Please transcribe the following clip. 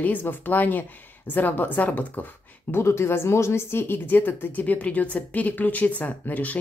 В плане заработков. Будут и возможности, и где-то тебе придется переключиться на решение.